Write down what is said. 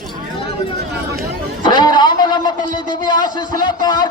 శ్రీ రాములమ్మ తల్లి దివ్య ఆశీస్సులతో.